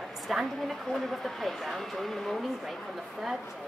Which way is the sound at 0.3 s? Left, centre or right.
Centre.